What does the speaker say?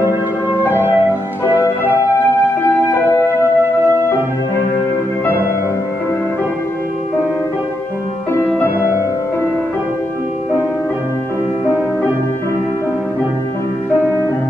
(no speech)